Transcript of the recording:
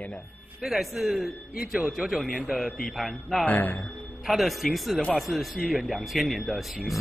年的？这台是1999年的底盘，那它的型式的话是西元2000年的型式。